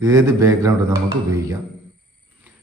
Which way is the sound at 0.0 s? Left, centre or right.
Centre.